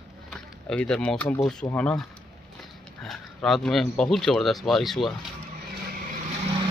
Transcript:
अभी इधर मौसम बहुत सुहाना है, रात में बहुत ज़बरदस्त बारिश हुआ।